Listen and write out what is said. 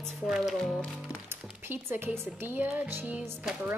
It's for a little pizza quesadilla, cheese, pepperoni.